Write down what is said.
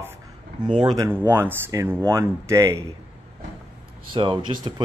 More than once in one day. So just to put